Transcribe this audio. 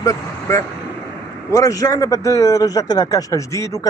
ورجعنا، رجعت لها cache جديد.